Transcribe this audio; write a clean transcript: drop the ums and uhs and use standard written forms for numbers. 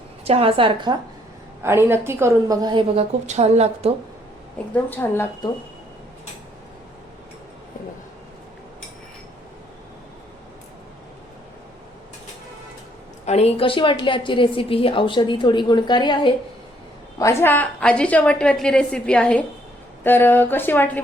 चहासारखा. आणि नक्की करून बघा. हे बघा, खूप छान लागतो, एकदम छान लागतो. हे बघा. आणि कशी वाटली आजची रेसिपी? ही औषधी थोडी गुणकारी आहे, माझ्या आजीच्या वटव्यातली रेसिपी आहे. तर कशी वाटली?